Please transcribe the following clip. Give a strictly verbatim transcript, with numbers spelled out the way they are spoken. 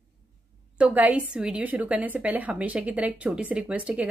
तो guys, video शुरू करने से पहले हमेशा की तरह एक छोटी सी रिक्वेस्ट है कि